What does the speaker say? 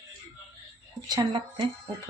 खूप छान लागते.